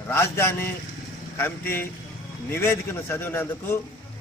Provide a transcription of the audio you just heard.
రాజధాని కమిటీ నివేదికను చదివినందుకు.